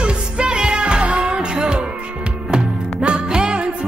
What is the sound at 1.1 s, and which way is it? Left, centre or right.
Music, centre.